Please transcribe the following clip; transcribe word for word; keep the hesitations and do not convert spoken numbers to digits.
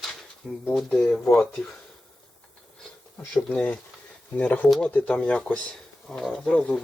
буде ватів. Ну, щоб не, не рахувати там якось, а зразу.